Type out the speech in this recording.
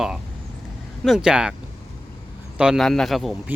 เนื่องจาก ตอนนั้นนะครับผม